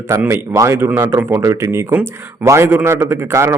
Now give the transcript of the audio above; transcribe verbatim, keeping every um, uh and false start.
தன்மை, வாய் துர்நாற்றம் போன்றவற்றை நீக்கும். வாய் துர்நாற்றத்துக்கு காரணம்.